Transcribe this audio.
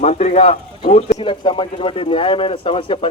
మంత్రిగా పూర్తిలకు సంబంధించినటువంటి న్యాయమైన సమస్య.